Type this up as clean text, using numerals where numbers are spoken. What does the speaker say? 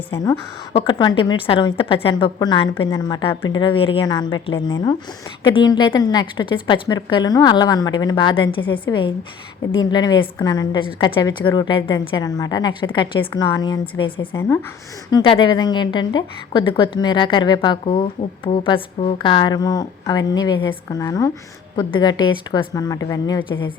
ఒక 20 మినిట్స్ అలా ఉంచితే పచ్చెనపప్పు కూడా నానిపోయింది అనమాట. పిండిలో వేరుగా నానబెట్టలేదు నేను. ఇంకా దీంట్లో అయితే నెక్స్ట్ వచ్చేసి పచ్చిమిరపకాయలను అల్లం అనమాట. ఇవన్నీ బాగా దంచేసేసి దీంట్లోనే వేసుకున్నాను. అంటే కచ్చాపిచ్చిగా రోట్లో అయితే దంచాను అనమాట. నెక్స్ట్ అయితే కట్ చేసుకున్న ఆనియన్స్ వేసేసాను. ఇంకా అదేవిధంగా ఏంటంటే కొద్ది కొత్తిమీర, కరివేపాకు, ఉప్పు, పసుపు, కారము అవన్నీ వేసేసుకున్నాను కొద్దిగా టేస్ట్ కోసం అనమాట. ఇవన్నీ వచ్చేసేసి.